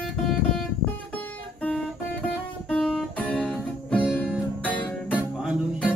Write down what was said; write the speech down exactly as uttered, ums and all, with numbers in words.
Quando